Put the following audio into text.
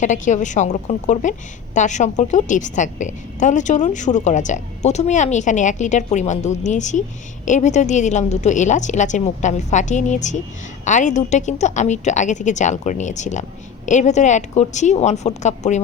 সেটা কীভাবে সংরক্ষণ করবেন তার সম্পর্কেও টিপস থাকবে। তাহলে চলুন শুরু করা যাক। প্রথমে আমি এখানে 1 লিটার পরিমাণ দুধ নিয়েছি। এর ভেতর দিয়ে দিলাম দুটো এলাচ। এলাচের মুখটা আমি ফাটিয়ে নিয়েছি। আর এই দুধটা কিন্তু আমি একটু আগে থেকে জাল করে নিয়েছিলাম। এর ভেতরে অ্যাড করছি 1/4 কাপ পরিমাণ।